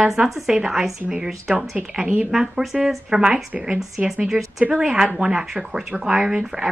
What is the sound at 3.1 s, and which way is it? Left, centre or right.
Speech, centre.